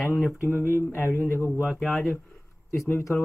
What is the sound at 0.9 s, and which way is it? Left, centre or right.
Speech, left.